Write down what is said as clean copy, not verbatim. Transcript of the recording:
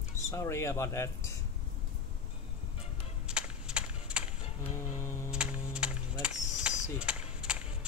Sorry about that. Let's see.